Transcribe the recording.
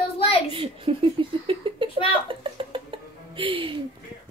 Those legs. Push them out.